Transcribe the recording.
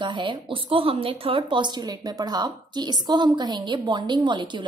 है उसको हमने थर्ड पोस्टुलेट में पढ़ा कि इसको हम कहेंगे बॉन्डिंग मॉलिक्यूलर।